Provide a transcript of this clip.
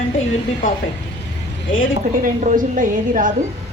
అంటే you will be perfect. ఏది 1-2 రోజుల్లో ఏది రాదు.